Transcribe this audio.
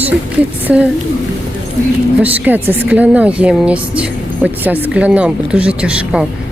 Яке це важке, це скляна ємність. Оця скляна, бо дуже тяжка.